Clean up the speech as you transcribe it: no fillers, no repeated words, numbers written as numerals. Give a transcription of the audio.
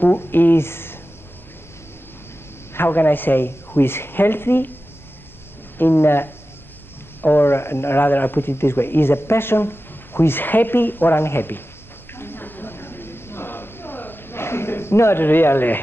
Who is, how can I say, who is healthy in, or rather I put it this way, is a person who is happy or unhappy? Not really.